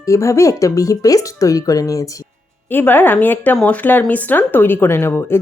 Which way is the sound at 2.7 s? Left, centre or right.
Left.